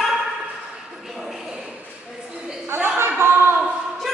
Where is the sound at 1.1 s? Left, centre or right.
Centre.